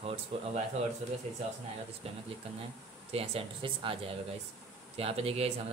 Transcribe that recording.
Hotspot और wifi hotspot का फिर से ऑप्शन आएगा, तो इस पर हमें क्लिक करना है। तो यहाँ से इंटरफेस आ जाएगा गाइस। तो यहाँ पे देखिए गाइस हमारा।